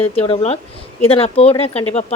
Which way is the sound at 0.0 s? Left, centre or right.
Left.